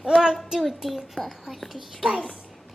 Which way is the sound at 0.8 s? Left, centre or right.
Centre.